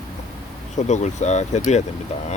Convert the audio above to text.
소독을 싹 해줘야 됩니다.